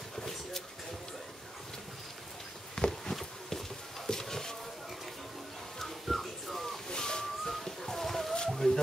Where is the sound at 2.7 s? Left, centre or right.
Centre.